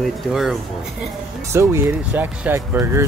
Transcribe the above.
Adorable. So we ate at Shack Shack Burgers.